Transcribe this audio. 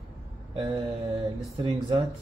ال strings ات.